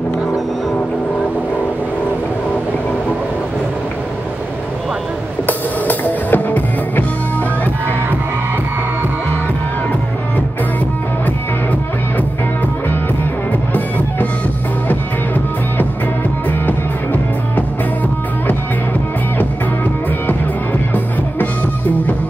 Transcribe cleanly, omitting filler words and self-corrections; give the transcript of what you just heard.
우린.